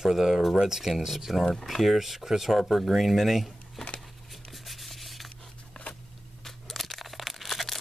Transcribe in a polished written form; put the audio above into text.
For the Redskins, Bernard Pierce, Chris Harper, Green Mini.